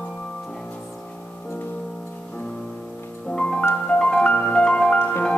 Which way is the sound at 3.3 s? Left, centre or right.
Centre.